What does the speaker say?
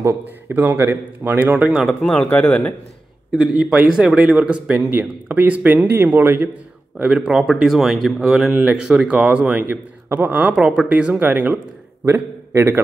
ഇപ്പോൾ നമുക്കറിയാം, money laundering നടത്തുന്ന ആൾക്കാർ തന്നെ ഇതിൽ ഈ പൈസ എവിടെയെങ്കിലും ഇവർക്ക് സ്പെൻഡ് ചെയ്യണം. അപ്പോൾ ഈ സ്പെൻഡ് ചെയ്യുമ്പോഴേക്കും ഇവർ പ്രോപ്പർട്ടീസ് വാങ്ങിക്കും, അതുപോലെ തന്നെ ലക്ഷറി കാർസ് വാങ്ങിക്കും. അപ്പോൾ ആ പ്രോപ്പർട്ടീസും കാര്യങ്ങളും ഇവർ എടുക്കണം.